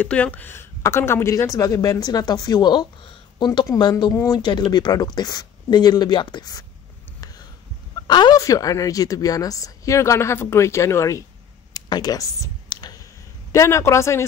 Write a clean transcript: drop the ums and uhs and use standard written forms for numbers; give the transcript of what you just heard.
Itu yang akan kamu jadikan sebagai bensin atau fuel untuk membantumu jadi lebih produktif dan jadi lebih aktif. I love your energy, to be honest. You're gonna have a great January, I guess. Dan aku rasa ini.